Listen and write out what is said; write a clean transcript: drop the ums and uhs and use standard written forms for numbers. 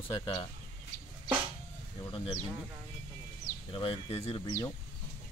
శాఖ ఇవ్వడం జరిగింది. 25 కేజీలు బియ్యం.